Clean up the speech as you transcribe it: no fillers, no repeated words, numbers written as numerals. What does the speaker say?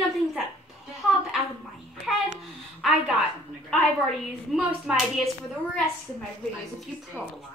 Things that pop out of my head. I've already used most of my ideas for the rest of my videos, if you probably.